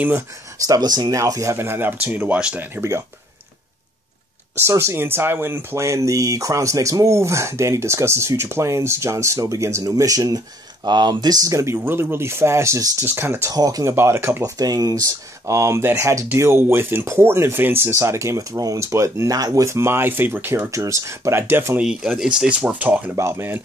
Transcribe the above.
Stop listening now if you haven't had an opportunity to watch that. Here we go. Cersei and Tywin plan the Crown's next move. Dany discusses future plans. Jon Snow begins a new mission. This is going to be really, really fast. It's just kind of talking about a couple of things that had to deal with important events inside of Game of Thrones, but not with my favorite characters. But I definitely, it's worth talking about, man.